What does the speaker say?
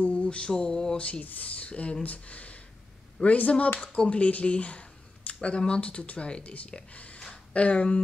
Sow seeds and raise them up completely, but I wanted to try it this year.